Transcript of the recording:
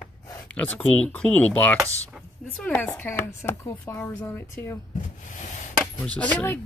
That's a cool little box. This one has kind of some cool flowers on it too. Where's this Are they like